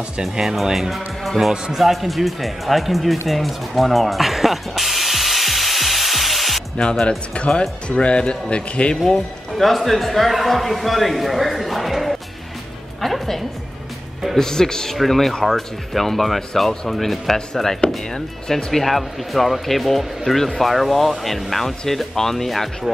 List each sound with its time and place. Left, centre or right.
0.4 s speech: centre
0.7 s speech: centre
1.8 s music: centre
6.8 s speech: left
9.6 s speech: centre
13.0 s music: centre
14.3 s speech: centre